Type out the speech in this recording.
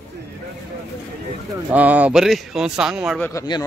ಬರ್ರಿ, ಒಂದು ಸಾಂಗ್ ಮಾಡ್ಬೇಕು ಹಂಗೆ.